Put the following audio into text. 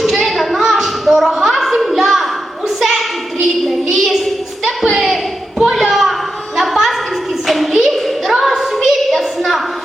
Батьківщина наша, дорога земля, усе тут рідне, ліс, степи, поля, на пасківській землі дорога світ ясна.